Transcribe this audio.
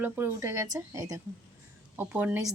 পুরো উঠে গেছে। এই দেখুন, ওপর নিচ।